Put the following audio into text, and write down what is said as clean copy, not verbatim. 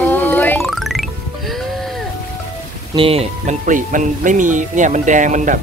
ย นี่มันปริมันไม่มีเนี่ยมันแดงมันแบบ